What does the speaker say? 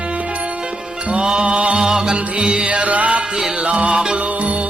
พอกันทีรักที่หลอกล